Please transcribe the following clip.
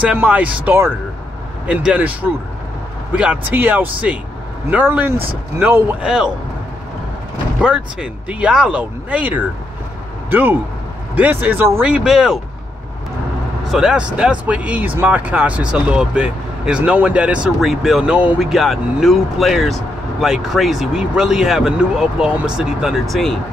Semi-starter in Dennis Schroeder. We got TLC, Nerlens Noel, Burton, Diallo, Nader. Dude, this is a rebuild. So that's what eased my conscience a little bit, is knowing that it's a rebuild, knowing we got new players like crazy. We really have a new Oklahoma City Thunder team.